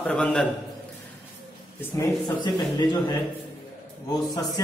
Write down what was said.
प्रबंधन, इसमें सबसे पहले जो है वो सस्य।